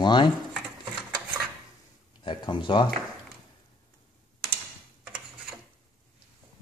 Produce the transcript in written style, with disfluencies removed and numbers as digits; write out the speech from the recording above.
Line. That comes off.